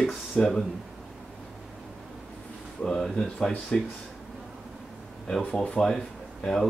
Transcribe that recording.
6, 7, this is 5, 6, L4, 5, L.